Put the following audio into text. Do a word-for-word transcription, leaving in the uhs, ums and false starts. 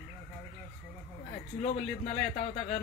चुलो लिप्नलाई यताउता।